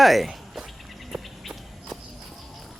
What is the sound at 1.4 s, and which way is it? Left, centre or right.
Walk, centre.